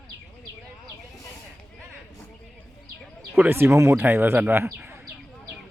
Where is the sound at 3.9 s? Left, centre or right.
Right.